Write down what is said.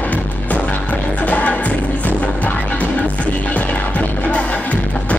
Told my friends about it, take me to a party in the city, and I'll think about it.